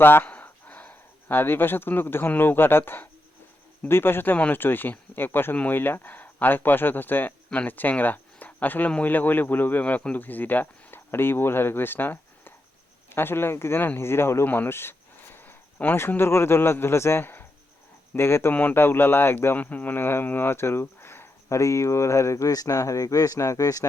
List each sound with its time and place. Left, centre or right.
0.0 s speech: left
0.3 s a sound: left
2.4 s speech: left
14.4 s a man's voice: left
21.5 s speech: left